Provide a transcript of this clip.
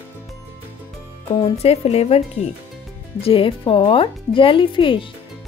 कौन से फ्लेवर की? J for jellyfish.